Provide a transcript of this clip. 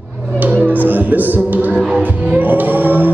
As I listened.